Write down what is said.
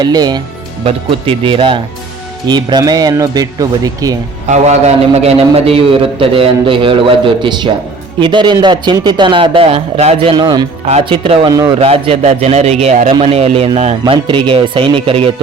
ಅಲ್ಲಿ ಬದುಕುತ್ತಿದ್ದೀರಾ? ಈ ಭ್ರಮೆಯನ್ನು ಬಿಟ್ಟು ಬದುಕಿ, ಆವಾಗ ನಿಮಗೆ ನೆಮ್ಮದಿಯೂ ಇರುತ್ತದೆ ಎಂದು ಹೇಳುವ ಜ್ಯೋತಿಷ್ಯ. ಇದರಿಂದ ಚಿಂತಿತನಾದ ರಾಜನು ಆ ಚಿತ್ರವನ್ನು ರಾಜ್ಯದ ಜನರಿಗೆ, ಅರಮನೆಯಲ್ಲಿನ ಮಂತ್ರಿಗೆ, ಸೈನಿಕರಿಗೆ.